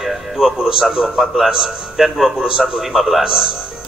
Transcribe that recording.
21-14, dan 21-15.